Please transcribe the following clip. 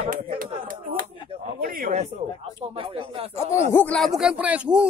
Apa hook lah, bukan press, hook.